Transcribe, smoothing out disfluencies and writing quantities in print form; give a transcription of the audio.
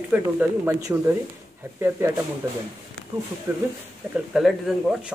Wait ఉంటుంది, మంచిగా ఉంటుంది, happy happy item ఉంటుంది అండి. 250 rupees. ఇక్కడ కలర్ డిజైన్ కూడా.